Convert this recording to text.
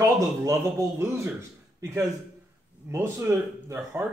Called the lovable losers because most of their hard.